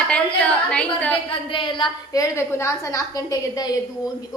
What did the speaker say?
10th, 9th. ಬರ್ಬೇಕಂದ್ರೆ ಎಲ್ಲ ಹೇಳ್ಬೇಕು. ನಾನ್ ಸಹ 4 ಗಂಟೆಗೆ ಎದ್ದು ಹೋಗಿ.